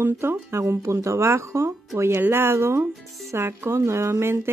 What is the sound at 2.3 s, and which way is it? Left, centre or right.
Speech, right.